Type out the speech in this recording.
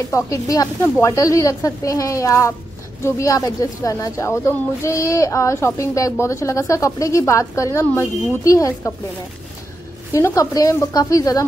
Pocket भी, आप इसमें बॉटल भी रख सकते हैं या जो भी आप एडजस्ट करना चाहो। तो मुझे ये शॉपिंग बैग बहुत अच्छा लगा। इसका कपड़े की बात करें ना, मजबूती है इस कपड़े में, कपड़े में काफ़ी ज़्यादा।